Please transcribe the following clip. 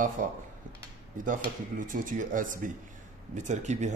إضافة البلوتوث USB بتركيبها.